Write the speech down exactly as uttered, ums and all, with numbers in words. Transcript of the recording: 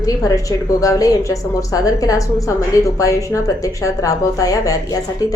भरतशेठ गोगावले यांच्यासमोर सादर केला असून संबंधित उपाययोजना प्रत्यक्षात राबवता याव्यात यासाठी.